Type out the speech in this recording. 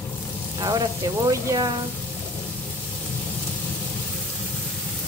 Ahora cebolla.